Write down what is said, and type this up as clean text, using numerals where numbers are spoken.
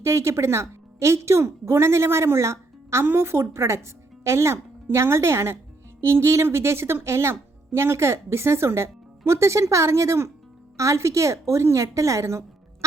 വിറ്റഴിക്കപ്പെടുന്ന ഏറ്റവും ഗുണനിലവാരമുള്ള അമ്മു ഫുഡ് പ്രൊഡക്ട്സ് എല്ലാം ഞങ്ങളുടെയാണ്. ഇന്ത്യയിലും വിദേശത്തും എല്ലാം ഞങ്ങൾക്ക് ബിസിനസ്സുണ്ട്. മുത്തശ്ശൻ പറഞ്ഞതും ആൽഫിക്ക് ഒരു ഞെട്ടലായിരുന്നു.